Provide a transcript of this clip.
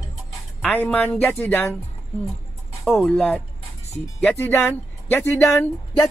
I man get it done. Oh Lord, see, get it done, get it done, get.